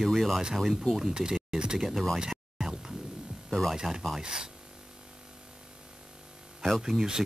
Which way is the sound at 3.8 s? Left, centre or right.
Right.